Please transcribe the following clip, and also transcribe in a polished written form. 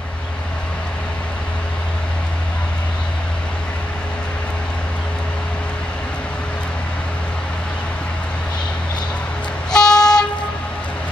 (no speech)